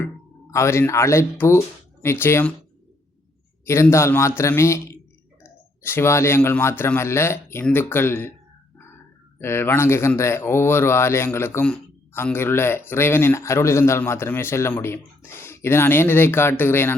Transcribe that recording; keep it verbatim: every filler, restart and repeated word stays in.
அவரின் அழைப்பு நிச்சயம் இருந்தால் மாத்திரமே சிவாலயங்கள் மாத்திரமல்ல, இந்துக்கள் வணங்குகின்ற ஒவ்வொரு ஆலயங்களுக்கும் அங்குள்ள இறைவனின் அருள் இருந்தால் மாத்திரமே செல்ல முடியும். இது நான் ஏன் இதை காட்டுகிறேன்?